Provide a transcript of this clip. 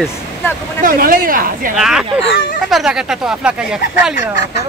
No, como una No, no le digas así a la niña. Es verdad que está toda flaca y escuálida, pero.